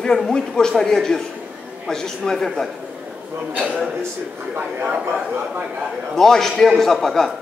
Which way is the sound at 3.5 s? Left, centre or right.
Right.